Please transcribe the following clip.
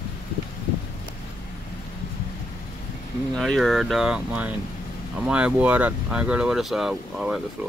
Inna your dark mind. And my boy that, my girl over there so I wipe the floor.